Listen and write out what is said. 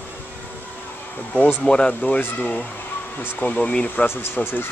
Bons moradores desse condomínio Praça dos Franceses.